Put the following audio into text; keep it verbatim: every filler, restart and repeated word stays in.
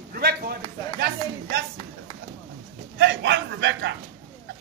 Rebecca, what is that? Yasmin, Yasmin. Hey, one Rebecca.